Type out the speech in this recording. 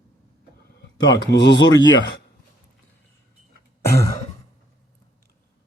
Так, ну зазор є.